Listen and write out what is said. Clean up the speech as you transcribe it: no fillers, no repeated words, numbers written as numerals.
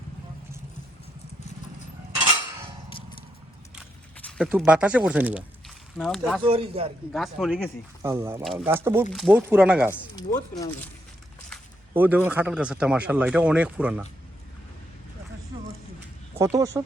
একটু বাতাসে পড়ছে নিবা? না, গাছ মরে গেছে। আল্লাহ, গাছ তো বহুত বহুত পুরানা গাছ। বহুত পুরানা গাছ। ও দেখুন খাটাল গাছটা, মার্শাল্লাহ, এটা অনেক পুরানা। কত বছর?